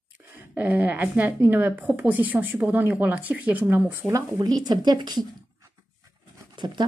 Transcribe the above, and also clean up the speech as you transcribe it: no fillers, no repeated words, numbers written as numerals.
عندنا une proposition subordonnée relative، هي جملة موصولة واللي تبدا ب qui، تبدا.